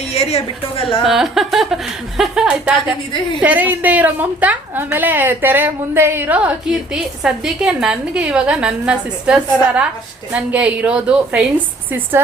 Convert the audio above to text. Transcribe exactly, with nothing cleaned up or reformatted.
Area ಬಿಟ್ಟೋಗಲ್ಲ. ಆಯ್ತಾ? ತೆರೆ ಹಿಂದೆ ಇರೋ ಮಮತಾ, ಆಮೇಲೆ ತೆರೆ ಮುಂದೆ ಇರೋ ಕೀರ್ತಿ. ಸದ್ಯಕ್ಕೆ ನನ್ಗೆ ಇವಾಗ ನನ್ನ ಸಿಸ್ಟರ್ಸ್ ತರ ನನ್ಗೆ ಇರೋದು ಫ್ರೆಂಡ್ಸ್, ಸಿಸ್ಟರ್ಸ್.